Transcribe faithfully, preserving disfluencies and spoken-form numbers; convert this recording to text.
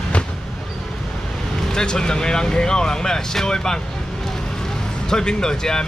这剩两个人客，有人欲来小尾棒，退冰落食。